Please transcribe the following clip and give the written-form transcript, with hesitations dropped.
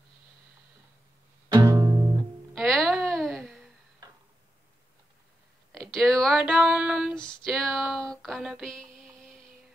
Yeah. They do or don't, I'm still gonna be here.